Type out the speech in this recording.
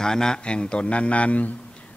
ฐานะแห่งตนนั้นๆ